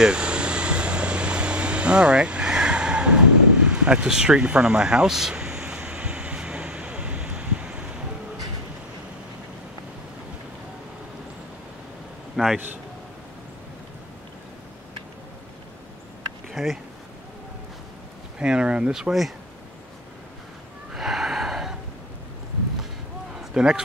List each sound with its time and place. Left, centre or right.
0.0 s air conditioning: centre
12.4 s a man's voice: centre
16.5 s speech: centre
18.4 s speech: centre
20.9 s gasp: centre
23.5 s a man's voice: centre